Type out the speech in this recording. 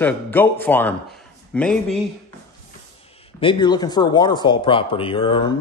A goat farm. Maybe you're looking for a waterfall property, or